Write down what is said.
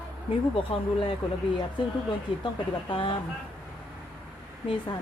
มีผู้ปกครองดูแลกฎระเบียบ ซึ่งทุกดวงจิตต้องปฏิบัติตาม มีสถาน